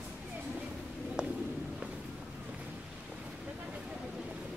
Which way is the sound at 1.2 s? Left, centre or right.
Centre.